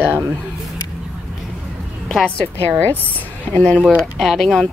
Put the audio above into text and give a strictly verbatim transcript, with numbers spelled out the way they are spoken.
Um, plaster of Paris, and then we're adding on.